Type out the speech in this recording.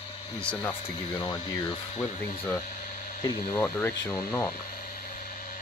Is enough to give you an idea of whether things are heading in the right direction or not.